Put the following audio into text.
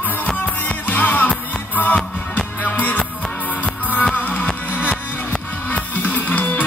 พี่ถ้าไม่มีพ่อแล้วพี่จะบอกรักเอง